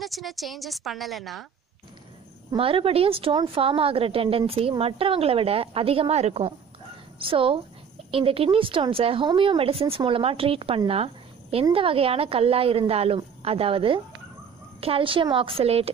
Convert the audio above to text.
சின்ன சேஞ்சஸ் பண்ணலைன்னா மறுபடியும் ஸ்டோன் ஃபார்ம் ஆகிற டெண்டன்சி மற்றவங்களை விட அதிகமாக இருக்கும். ஸோ இந்த கிட்னி ஸ்டோன்ஸை ஹோமியோ மெடிசின்ஸ் மூலமாக ட்ரீட் பண்ணால் எந்த வகையான கல்லாக இருந்தாலும், அதாவது கால்சியம் ஆக்சலேட்,